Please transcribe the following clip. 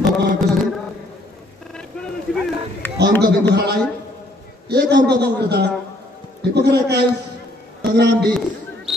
अङ्क भीमपोखरालाई एक अङ्कको अग्रता, भीमपोखरा 21, सङ्ग्राम 20।